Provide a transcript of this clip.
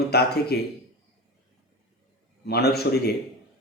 তা থেকে মানব শরীরে।